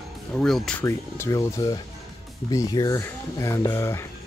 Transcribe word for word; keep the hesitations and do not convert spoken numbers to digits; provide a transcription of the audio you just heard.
A real treat to be able to be here and uh,